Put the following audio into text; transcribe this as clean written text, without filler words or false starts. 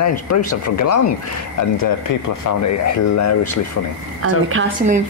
Name's Bruce, I'm from Geelong, and people have found it hilariously funny. And the Castlemaine.